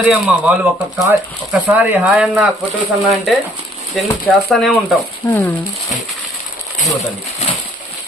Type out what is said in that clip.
అమ్మ, వాళ్ళు ఒక్కసారి హాయ్ అన్న, ఫొటోస్ అన్న అంటే సెండ్ చేస్తానే ఉంటాం. ఇదిగో తల్లి.